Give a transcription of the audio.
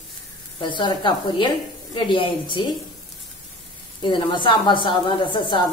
இப்போ சுரக்காய் பொரியல் ரெடி ஆயிடுச்சு. இது நம்ம சாம்பார் சாதம், ரச சாதம்.